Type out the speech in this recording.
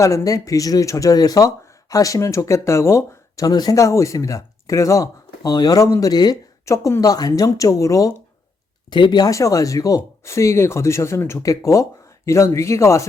가는데 비중을 조절해서 하시면 좋겠다고 저는 생각하고 있습니다. 그래서 여러분들이 조금 더 안정적으로 대비하셔가지고 수익을 거두셨으면 좋겠고, 이런 위기가 왔을